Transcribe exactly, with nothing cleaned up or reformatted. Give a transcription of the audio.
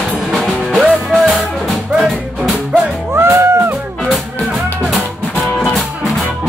Well, baby, baby, baby, can you sing with me?